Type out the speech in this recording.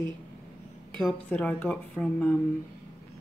Kelp that I got from